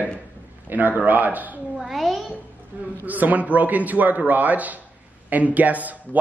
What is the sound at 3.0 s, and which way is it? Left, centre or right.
A man's voice, right.